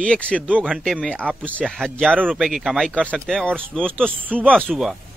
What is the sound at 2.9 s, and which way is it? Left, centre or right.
Speech, left.